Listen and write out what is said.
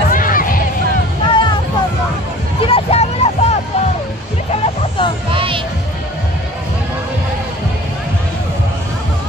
Ci facciamo una foto! Ci facciamo una foto! Vai!